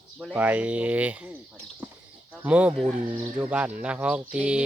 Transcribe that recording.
ไปโม้บุญอยู่บ้านนาพองตี